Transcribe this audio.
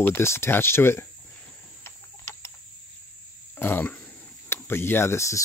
With this attached to it. But yeah, this is